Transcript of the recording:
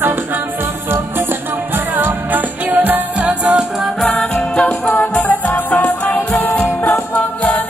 สุขน้ำสุขสุขสนุกอารมณ์อยู่ตั้งสุขรวมรักทุกคนประจักษ์ความไมตรีรำวงยาม